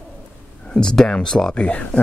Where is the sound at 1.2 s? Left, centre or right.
Left.